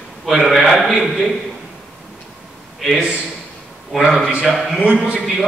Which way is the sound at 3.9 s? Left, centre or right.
Centre.